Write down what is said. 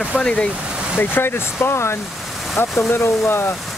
Funny, they try to spawn up the little